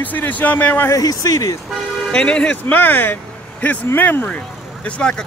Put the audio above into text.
You see this young man right here? He see this. And in his mind, his memory, it's like a